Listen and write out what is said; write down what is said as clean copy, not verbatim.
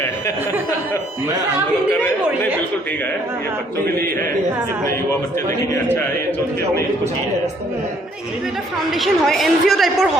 मैं हम लोग कर रहे हैं, नहीं, बिल्कुल ठीक है, ये बच्चों के लिए है, जितने युवा बच्चे देखेंगे अच्छा है, ये सोच के अपने इसको की है। মানে এইটো এটা ফাউণ্ডেশ্যন হয়, NGO টাইপৰ।